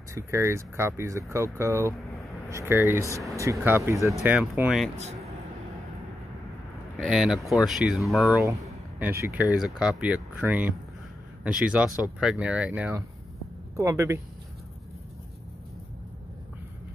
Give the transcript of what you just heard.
Who carries copies of Coco. She carries 2 copies of Tan Points. And of course she's Merle, and she carries a copy of Cream. And she's also pregnant right now. Come on, baby.